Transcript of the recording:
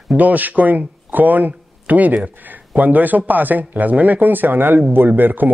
Dogecoin con Twitter. Cuando eso pase, las meme coins se van a volver como